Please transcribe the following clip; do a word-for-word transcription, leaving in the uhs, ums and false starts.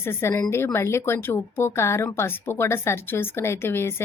వేసేసానండి. మళ్ళీ కొంచెం ఉప్పు, కారం, పసుపు కూడా సరి చూసుకుని అయితే వేసాను.